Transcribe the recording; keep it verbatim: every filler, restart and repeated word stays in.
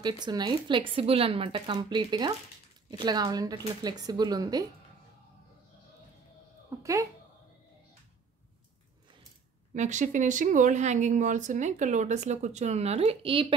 Pockets ఉన్నాయి, flexible అనమాట కంప్లీట్గా. ఇట్లా కావాలంటే అట్లా ఫ్లెక్సిబుల్ ఉంది. Okay, next finishing gold hanging balls ఉన్నాయి. ఇక్కడ లోటస్లో కూర్చొని ఉన్నారు. ఈ.